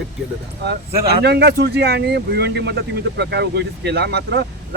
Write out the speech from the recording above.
केलं जाणार. अंजनगाव सुर्जी आणि भिवंडीमधला तुम्ही तो प्रकार उघडकीस केला, मात्र.